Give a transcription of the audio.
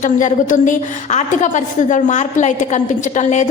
జరుగుతుంది. ఆర్థిక పరిస్థితుల మార్పులు అయితే కనిపించటం లేదు.